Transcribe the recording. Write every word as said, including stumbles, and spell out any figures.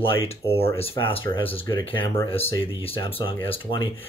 Light or as fast or has as good a camera as, say, the Samsung S twenty.